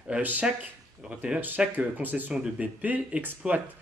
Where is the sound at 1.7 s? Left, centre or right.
Right.